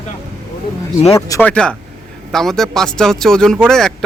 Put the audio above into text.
মোট 6টা, তার মধ্যে 5টা হচ্ছে ওজন করে, একটা।